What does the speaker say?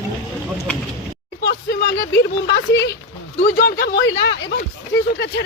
পশ্চিমবঙ্গের বীরভূমবাসী দুজনকে মহিলা এবং শিশুকে ছেড়ে।